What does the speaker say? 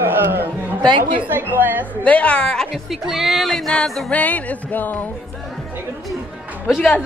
Thank you. Say glasses. They are. I can see clearly now. The rain is gone. What you guys